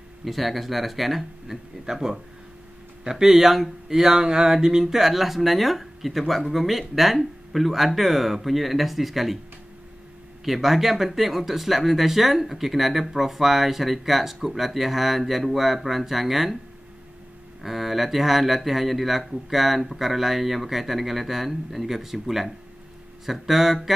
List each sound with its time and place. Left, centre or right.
0.2 s speech: centre
10.4 s speech: centre
17.6 s speech: centre